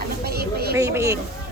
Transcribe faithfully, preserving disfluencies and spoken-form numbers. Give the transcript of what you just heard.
ไปอีกไปอีก ไปอีกไปอีก